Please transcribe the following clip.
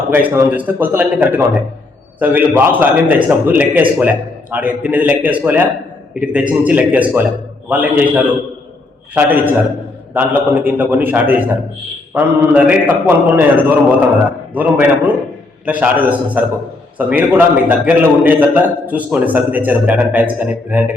తప్పుగా ఇచ్చినామని చూస్తే కొలతలన్నీ కరెక్ట్గా ఉన్నాయి. సో వీళ్ళు బాక్స్ అన్ని తెచ్చినప్పుడు లెక్క వేసుకోలే, ఆడ ఎత్తినది లెక్క వేసుకోలే, ఇటుకు తెచ్చి నుంచి లెక్క వేసుకోలే. వాళ్ళు ఏం చేసినారు, షార్టేజ్ ఇచ్చినారు. దాంట్లో కొన్ని దీంట్లో కొన్ని షార్టేజ్ ఇచ్చినారు. మనం రేట్ తక్కువ అనుకుని ఎంత దూరం పోతాం కదా, దూరం పోయినప్పుడు ఇట్లా షార్టేజ్ వస్తుంది సరుకు. సో మీరు కూడా మీ దగ్గరలో ఉండేటట్లా చూసుకోండి సరుకు తెచ్చేటప్పుడు, ఎక్కడైనా టైల్స్ కానీ గ్రానైట్.